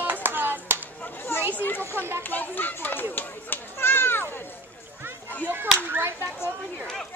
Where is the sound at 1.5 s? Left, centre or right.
Left.